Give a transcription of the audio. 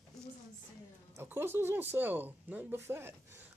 It was on sale. Of course it was on sale. Nothing but fat.